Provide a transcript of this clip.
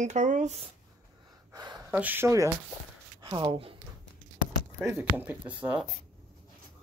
Corals. I'll show you how crazy you can pick this up.